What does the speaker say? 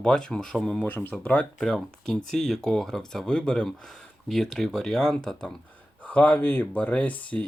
Бачимо, що ми можемо забрати прямо в кінці, якого гравця виберемо. Є три варіанти, там Хаві, Баресі.